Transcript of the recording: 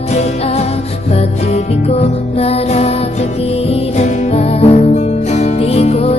Ang pag-ibig ko para pigilan pa. Di ko.